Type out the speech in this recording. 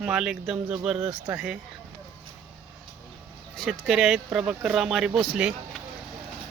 माल एकदम जबरदस्त आहे. शेतकरी आहेत प्रभाकर रामारी भोसले.